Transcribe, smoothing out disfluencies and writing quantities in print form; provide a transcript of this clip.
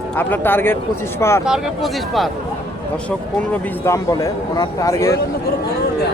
আপনার টার্গেট 25 পার? টার্গেট 25 পার। দর্শক, 15-20 দাম বলে, ওনার টার্গেট।